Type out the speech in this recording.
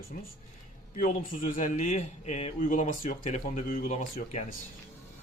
Bir olumsuz özelliği uygulaması yok. Telefonda bir uygulaması yok yani.